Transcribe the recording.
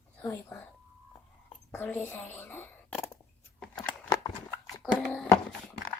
그래서 이거 글리세린을 끓여.